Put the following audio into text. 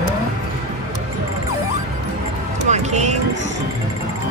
Come on, kings.